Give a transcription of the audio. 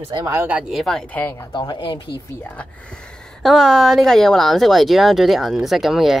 唔使買嗰架嘢翻嚟聽啊，當佢 MP3 啊。咁啊，呢架嘢話藍色為主啦，仲有啲銀色咁嘅嘢。